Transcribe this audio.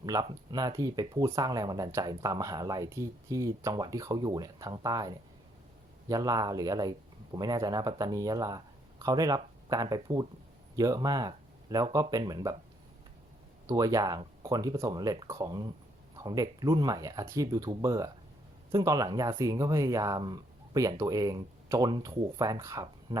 รับหน้าที่ไปพูดสร้างแรงบันดาลใจตามมหาลัยที่จังหวัดที่เขาอยู่เนี่ยทางใต้เนี่ย ยะลาหรืออะไรผมไม่แน่ใจนะปัตตานียะลาเขาได้รับการไปพูดเยอะมาก แล้วก็เป็นเหมือนแบบ ตัวอย่างคนที่ประสบความสำเร็จของเด็กรุ่นใหม่อาชีพยูทูบเบอร์ ซึ่งตอนหลังยาซีนก็พยายามเปลี่ยนตัวเองจนถูกแฟนคลับใน